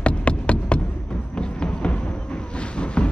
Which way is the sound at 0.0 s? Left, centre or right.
Left.